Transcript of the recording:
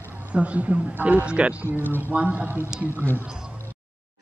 So she can He looks good. To one of the two groups.